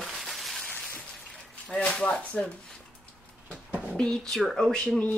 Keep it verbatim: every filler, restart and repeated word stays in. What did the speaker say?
I have lots of beach or oceany.